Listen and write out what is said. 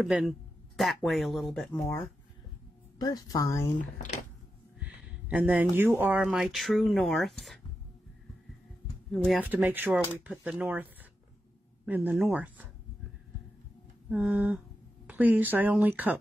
Have been that way a little bit more, but fine. And then you are my true north. And we have to make sure we put the north in the north. Please, I only cut